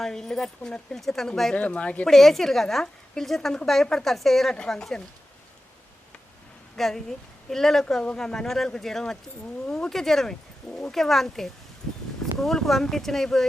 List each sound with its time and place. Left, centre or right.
0.0 s speech: centre
1.5 s speech: left
2.0 s a woman's voice: centre
6.7 s speech: centre